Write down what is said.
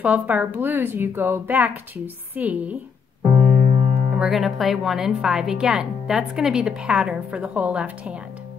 12-bar blues, you go back to C, and we're going to play 1 and 5 again. That's going to be the pattern for the whole left hand.